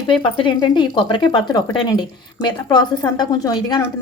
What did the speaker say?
అయిపోయే పచ్చడి ఏంటంటే ఈ కొబ్బరికాయ పచ్చడి ఒకటేనండి. మిగతా ప్రాసెస్ అంతా కొంచెం ఇదిగానే ఉంటుంది.